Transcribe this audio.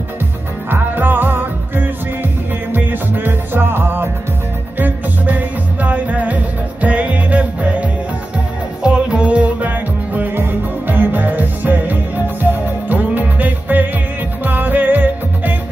Ära küsi, mis nüüd saab, üks meist naine, teine mees, olgu mäng või imeseis, tundeid peitma need ei.